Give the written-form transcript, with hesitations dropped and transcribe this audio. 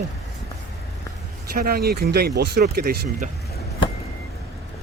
차량이 굉장히 멋스럽게 되어 있습니다.